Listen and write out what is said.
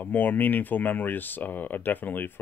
More meaningful memories are definitely